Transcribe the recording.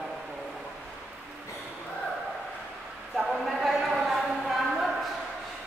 Sapwellimatail oaralap en rahnwet.